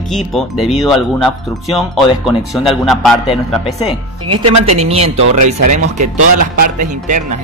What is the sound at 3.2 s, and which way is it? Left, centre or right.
Speech, centre.